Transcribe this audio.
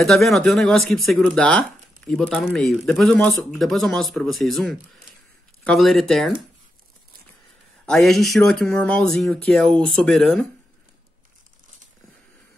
Tá vendo? Tem um negócio aqui pra você grudar e botar no meio. Depois eu mostro pra vocês um. Cavaleiro Eterno. Aí a gente tirou aqui um normalzinho, que é o Soberano.